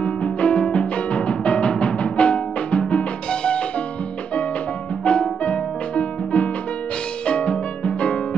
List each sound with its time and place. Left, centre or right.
0.0 s music: left
5.0 s music: left